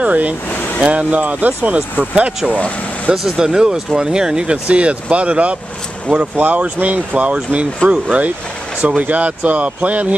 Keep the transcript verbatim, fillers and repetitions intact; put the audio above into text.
And uh, this one is Perpetua. This is the newest one here, and you can see it's budded up. What do flowers mean? Flowers mean fruit, right? So we got a uh, plant here.